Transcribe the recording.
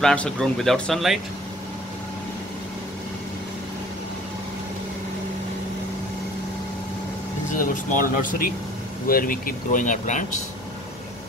Plants are grown without sunlight. This is our small nursery where we keep growing our plants.